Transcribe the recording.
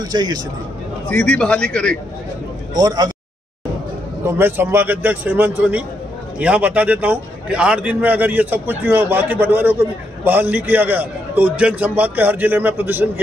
चाहिए सीधी सीधी बहाली करें। और अगर तो मैं संभाग अध्यक्ष हेमंत सोनी यहाँ बता देता हूँ कि 8 दिन में अगर ये सब कुछ नहीं हुआ, बाकी पटवारियों को भी बहाल नहीं किया गया, तो उज्जैन संभाग के हर जिले में प्रदर्शन किया।